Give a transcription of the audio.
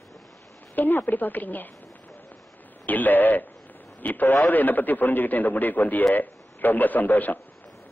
என்ன அப்படி பாக்குறீங்க? இல்ல, இப்பவாவது என்னை பத்தி புரிஞ்சுக்கிட்டு இந்த முடிவுக்கு வந்தியே, ரொம்ப சந்தோஷம்.